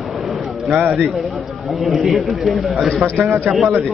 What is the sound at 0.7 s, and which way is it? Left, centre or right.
Speech, right.